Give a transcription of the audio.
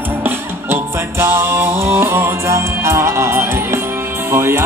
อกแฟนเก่า จังอาย ก็ย